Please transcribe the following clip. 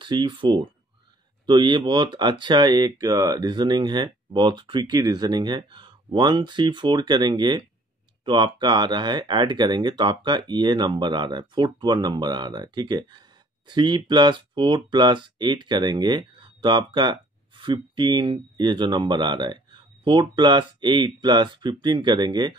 3 4, तो ये बहुत अच्छा एक रीजनिंग है, बहुत ट्रिकी रीजनिंग है। 1 3 4 करेंगे तो आपका आ रहा है, ऐड करेंगे तो आपका ये नंबर आ रहा है, fourth one number आ रहा है, ठीक है। 3 + 4 + 8 करेंगे तो आपका 15 ये जो नंबर आ रहा है। 4 + 8 + 15 करेंगे।